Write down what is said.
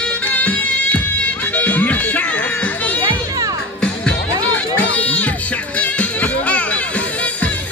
Yaşa! Yaşa!